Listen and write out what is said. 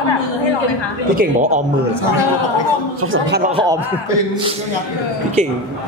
มือให้เราไหมคะ พี่เก่งบอกว่าออมมือเหรอครับ เขาสัมภาษณ์ว่าเขาออม ก็ยัง พี่เก่ง